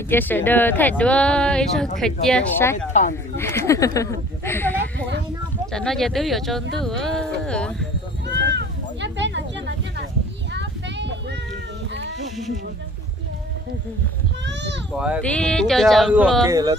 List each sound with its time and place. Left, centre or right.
0.1 s speech: centre
2.9 s speech: left
3.3 s speech: centre
8.3 s a sound: right
14.4 s a sound: right
15.0 s speech: centre
16.4 s speech: centre